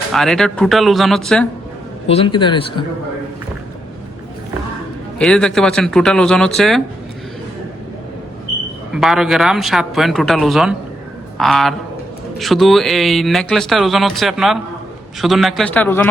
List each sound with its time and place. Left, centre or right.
0.1 s speech: centre
2.0 s a man's voice: centre
5.2 s speech: centre
8.9 s speech: centre